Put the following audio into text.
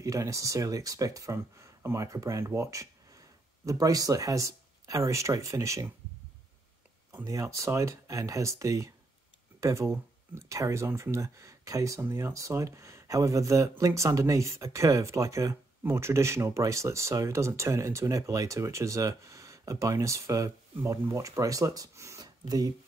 You don't necessarily expect from a microbrand watch. The bracelet has arrow straight finishing on the outside and has the bevel that carries on from the case on the outside. However, the links underneath are curved like a more traditional bracelet, so it doesn't turn it into an epilator, which is a bonus for modern watch bracelets. The